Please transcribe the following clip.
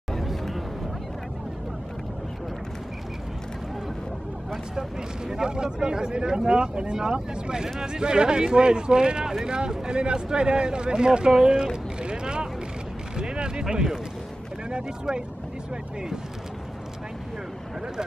One stop, please. Elena, Elena. This way. This way, this way. Elena, Elena, straight ahead over here. One more here. Elena, Elena, this way. Thank you. Elena, this way, please. Thank you.